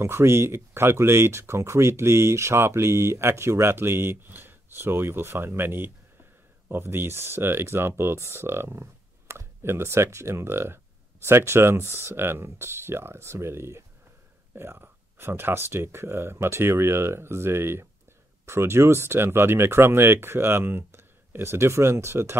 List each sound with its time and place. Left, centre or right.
0.0 s speech: right